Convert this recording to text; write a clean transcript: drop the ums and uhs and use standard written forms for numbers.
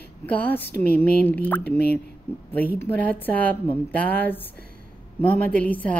Cast में main lead में वहीद मुराद साहब, मुमताज़, मोहम्मद अली साहब।